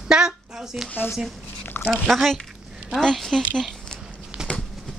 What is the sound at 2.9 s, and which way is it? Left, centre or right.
Speech, centre.